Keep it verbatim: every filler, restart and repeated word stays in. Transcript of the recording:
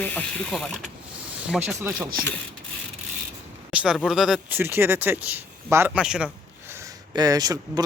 Aşırı kolay. Maşası da çalışıyor. Arkadaşlar, burada da Türkiye'de tek, bağırtma şunu. Ee, şu, burada.